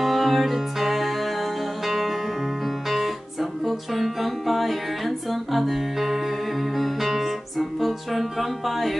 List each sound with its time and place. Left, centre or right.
0.0 s music: centre